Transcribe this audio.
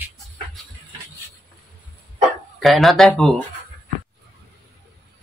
Gaekno teh, Bu.